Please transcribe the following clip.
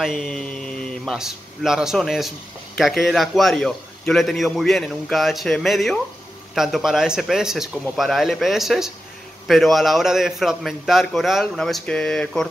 Hay más. La razón es que aquel acuario yo lo he tenido muy bien en un KH medio, tanto para SPS como para LPS, pero a la hora de fragmentar coral, una vez que